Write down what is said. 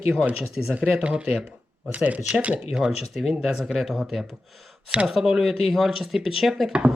Ігольчастий закритого типу. Оцей підшипник ігольчастий, він йде закритого типу. Все, встановлюєте ігольчастий підшипник.